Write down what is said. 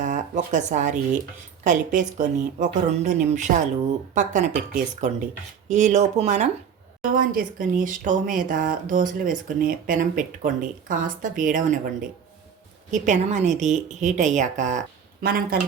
ఒక్కసారి కలిపేసుకొని ఒక 2 నిమిషాలు పక్కన పెట్టేసుకోండి. ఈలోపు మనం స్టవ్ ఆన్ చేసుకొని స్టవ్ మీద దోశలు వేసుకుని పెనం పెట్టుకోండి. కాస్త వేడవనివ్వండి. ఈ పెనం అనేది హీట్ అయ్యాక మనం కలిపి.